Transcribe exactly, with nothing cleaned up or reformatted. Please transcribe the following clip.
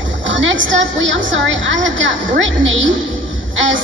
Next up, we, I'm sorry, I have got Brittany as